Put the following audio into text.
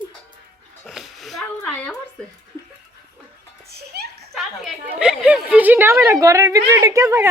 পিসি না মেরে ঘরের ভিতরে ঢুকে।